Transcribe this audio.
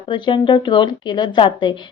प्रचंड ट्रोल केलं जातंय.